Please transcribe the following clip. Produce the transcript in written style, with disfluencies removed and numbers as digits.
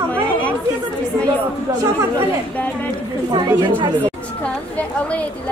En kestirme yol. Berber dükkanına Çıkan ve alay edilen.